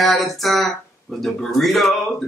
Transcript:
Had at the time was the burritos, the